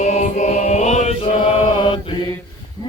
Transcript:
Проводжати.